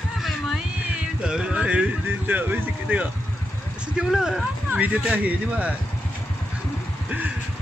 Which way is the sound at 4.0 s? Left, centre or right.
Centre.